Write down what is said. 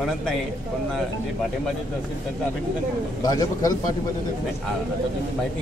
म्हणत नाही, पण जे पाठिंबा देत असेल त्यांचं अभिनंदन करतो. भाजप खरंच पाठिंबा देते? नाही, आता तुम्ही माहिती.